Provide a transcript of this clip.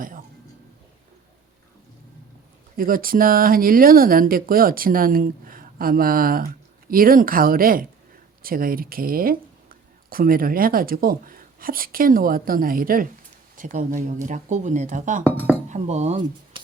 이거 지난 한 1년은 안 됐고요. 지난 아마 이른 가을에 제가 이렇게 구매를 해가지고 합식해 놓았던 아이를 제가 오늘 여기 락고분에다가 한번